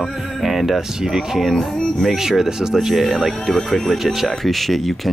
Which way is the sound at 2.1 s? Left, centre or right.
Centre.